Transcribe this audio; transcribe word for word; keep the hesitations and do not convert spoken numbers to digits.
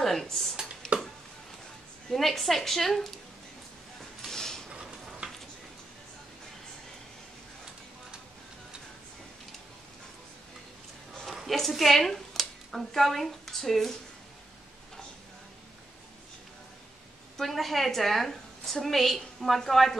Balance. Your next section, yet again, I'm going to bring the hair down to meet my guideline.